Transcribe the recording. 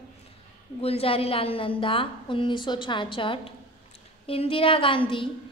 Gulzarilal Nanda 1966, Indira Gandhi.